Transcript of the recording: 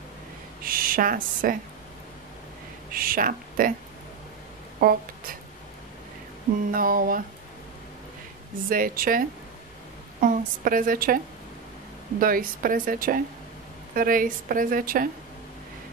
6, 7, 8, 9, 10, 11, 12, 13.